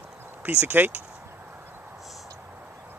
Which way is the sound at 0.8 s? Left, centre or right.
Right.